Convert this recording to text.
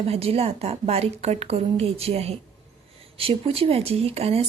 भाजीला आता बारीक कट करून घ्यायची आहे. शेपूची भाजी ही खाण्यास.